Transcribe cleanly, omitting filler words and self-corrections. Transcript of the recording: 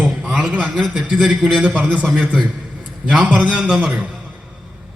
ആളുകൾ അങ്ങനെ തെറ്റിദ്ധരിക്കൂലേ എന്ന് പറഞ്ഞ സമയത്ത് ഞാൻ പറഞ്ഞത് എന്താണെന്നറിയോ?